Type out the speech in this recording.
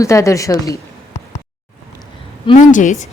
दर्शवली. म्हणजेच.